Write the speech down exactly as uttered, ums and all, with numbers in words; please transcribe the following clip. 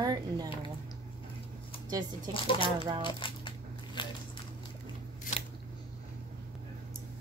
No. Just it takes me down a route. Nice.